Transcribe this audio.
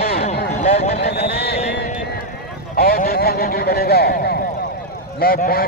لو بلے بلے، آؤ دیکھاں گے کی بنے گا۔ لو پوائنٹ۔